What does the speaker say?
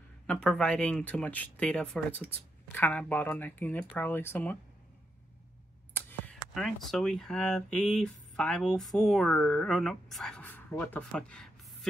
Not providing too much data for it, so it's kind of bottlenecking it probably somewhat. All right, so we have a 504. Oh no, 504, what the fuck?